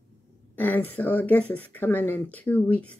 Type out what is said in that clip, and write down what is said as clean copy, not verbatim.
And so I guess it's coming in 2 weeks.